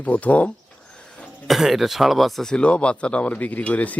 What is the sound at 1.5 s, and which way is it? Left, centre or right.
Speech, centre.